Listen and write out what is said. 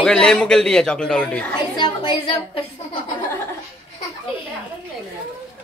ले मुकेल दिया chocolate already. पैसा पैसा।